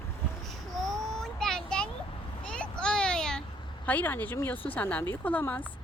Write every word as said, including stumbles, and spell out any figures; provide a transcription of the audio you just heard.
Şu benden büyük oluyor. Hayır anneciğim, Yosun senden büyük olamaz.